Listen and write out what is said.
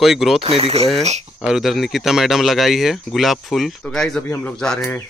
कोई ग्रोथ नहीं दिख रहा है। और उधर निकिता मैडम लगाई है गुलाब फूल। तो गाइज अभी हम लोग जा रहे हैं।